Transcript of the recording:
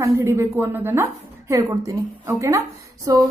ಕಂಡುಹಿಡಿಬೇಕು ಅನ್ನೋದನ್ನ ಹೇಳ್ಕೊಡ್ತೀನಿ, ಓಕೆನಾ? ಸೊ